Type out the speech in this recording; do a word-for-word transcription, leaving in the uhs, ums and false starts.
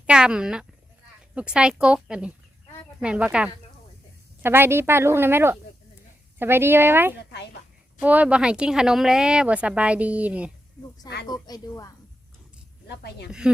กำเนาะ ลูกชายกกอันนี้ แม่นบ่กำ สบายดีป้าลูกนะแม่ลูก สบายดีไว้ไว้ โอ้ยบ่ให้กินขนมแล้วบ่สบายดีนี่ ลูกชายกบไอ้ดวง เราไปหยัง